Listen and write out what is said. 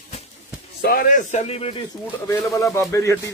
سارے celebrity suit available آ بابے دی ہٹی۔